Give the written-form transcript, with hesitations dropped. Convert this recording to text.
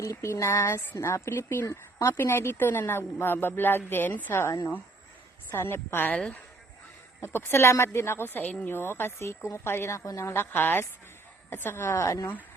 Pilipinas, na mga Pinay dito na nagbablog din sa ano, sa Nepal. Nagpapasalamat din ako sa inyo kasi kumukuha din ako ng lakas at saka ano.